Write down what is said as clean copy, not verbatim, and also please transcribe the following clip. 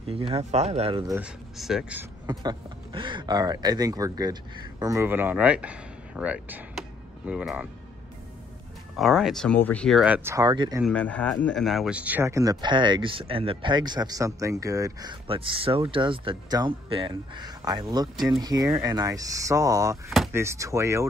You can have 5 out of the 6. All right, I think we're good. We're moving on, right? Right, moving on. All right, so I'm over here at Target in Manhattan, and I was checking the pegs, and the pegs have something good, but so does the dump bin. I looked in here and I saw this Toyota.